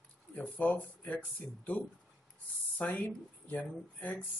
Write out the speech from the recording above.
F of x into sin nx.